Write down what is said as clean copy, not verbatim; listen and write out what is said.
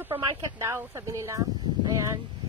Supermarket daw, sabi nila. Ayan.